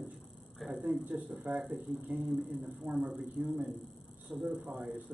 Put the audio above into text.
Okay. I think just the fact that he came in the form of a human solidifies.